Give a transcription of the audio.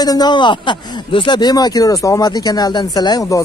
Qo'ydim. Do'stlar, bemalol kelaverasizlar. Omadli kanaldan desalar, xudo.